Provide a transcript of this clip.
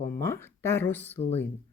Комах та рослин.